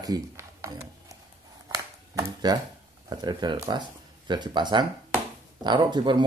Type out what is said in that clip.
Lagi ya. Ini sudah, baterai sudah lepas, sudah dipasang, taruh di permukaan.